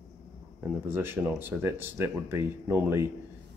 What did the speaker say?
In the position of, so that would be normally.